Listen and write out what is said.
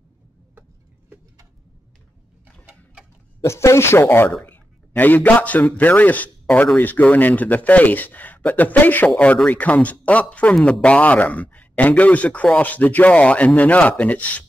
The facial artery. Now you've got some various arteries going into the face, but the facial artery comes up from the bottom and goes across the jaw and then up, and it's